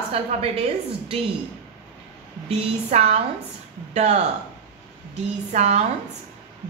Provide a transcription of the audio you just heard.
Last alphabet is D. D sounds D. D sounds.